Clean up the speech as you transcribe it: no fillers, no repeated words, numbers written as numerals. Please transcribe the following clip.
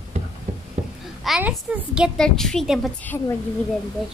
And let's just get their treat and pretend we're giving them their